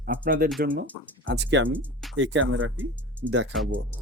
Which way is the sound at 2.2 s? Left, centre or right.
Right.